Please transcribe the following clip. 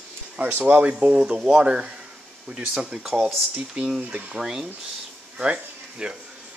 Alright, so while we boil the water, we do something called steeping the grains, right? Yeah.